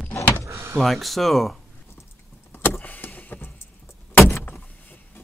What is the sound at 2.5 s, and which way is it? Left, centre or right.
Vehicle, left.